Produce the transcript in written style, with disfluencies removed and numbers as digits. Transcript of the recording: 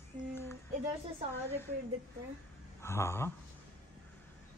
इधर से सारे पेड़ दिखते हैं। हाँ।